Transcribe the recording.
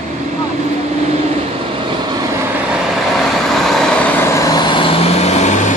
(no speech)